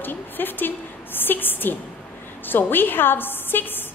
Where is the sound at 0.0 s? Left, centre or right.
Left.